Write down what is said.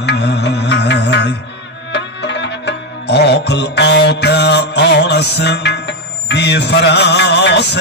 Oqil ota onasin befarosat.